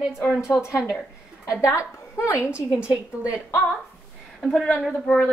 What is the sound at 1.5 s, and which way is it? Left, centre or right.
Speech, left.